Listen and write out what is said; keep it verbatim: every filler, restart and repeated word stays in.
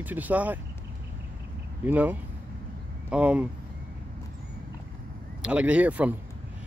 To the side, you know. Um, I like to hear from you.